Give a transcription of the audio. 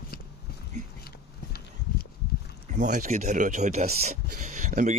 Majd kiderül, hogy hogy lesz. Nem.